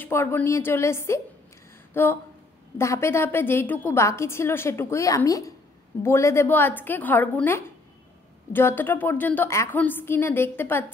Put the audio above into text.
পর্ব নিয়ে চলে এসেছি। তো ধাপে ধাপে যেইটুকু বাকি ছিল সেটুকুই আমি বলে দেব আজকে ঘর গুনে। যতটা পর্যন্ত এখন স্ক্রিনে দেখতে পাচ্ছি।